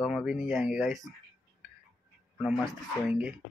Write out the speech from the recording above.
तो हम अभी नहीं जाएंगे गाइस, अपना मस्त सोएंगे।